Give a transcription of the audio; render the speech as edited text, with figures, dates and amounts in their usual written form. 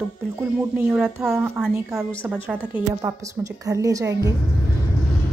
तो बिल्कुल मूड नहीं हो रहा था आने का, वो समझ रहा था कि ये अब वापस मुझे घर ले जाएंगे।